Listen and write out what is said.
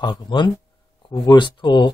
과금은 구글 스토어.